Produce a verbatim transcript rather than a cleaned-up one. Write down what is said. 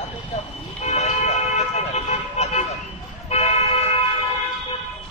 का meet mica कैसा गाड़ी फालतू गाड़ी।